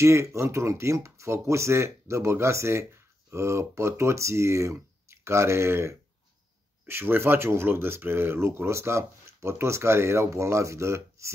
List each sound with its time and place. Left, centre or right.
0.0 s speech: right